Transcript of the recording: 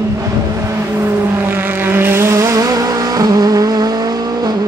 (no speech)